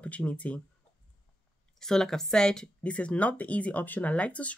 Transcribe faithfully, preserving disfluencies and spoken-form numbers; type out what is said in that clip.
Opportunity. So like I've said, this is not the easy option. I like to